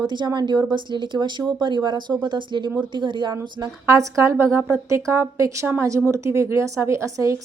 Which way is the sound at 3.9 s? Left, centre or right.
Right.